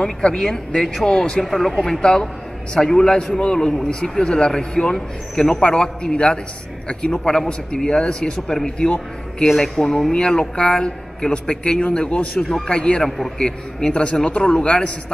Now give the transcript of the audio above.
Económica bien, de hecho siempre lo he comentado, Sayula es uno de los municipios de la región que no paró actividades. Aquí no paramos actividades y eso permitió que la economía local, que los pequeños negocios no cayeran, porque mientras en otros lugares